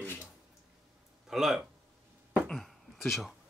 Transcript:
달라요. 드셔.